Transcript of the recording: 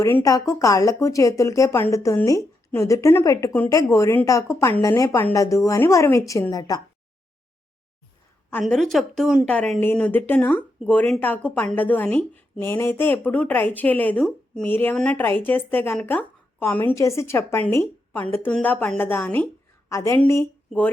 గోరింటాకు కాళ్లకు చేతులకే పండుతుంది, నుదుటిన పెట్టుకుంటే గోరింటాకు పండనే పండదు అని వరమిచ్చిందట. అందరూ చెప్తూ ఉంటారండి నుదుటిన గోరింటాకు పండదు అని. నేనైతే ఎప్పుడూ ట్రై చేయలేదు. మీరేమన్నా ట్రై చేస్తే కనుక కామెంట్ చేసి చెప్పండి, పండుతుందా పండదా అని. అదండి.